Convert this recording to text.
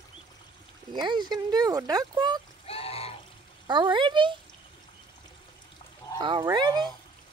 You guys gonna do a duck walk? Already? Already?